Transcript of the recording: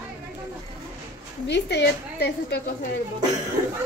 Viste, yo te supe coser el botón.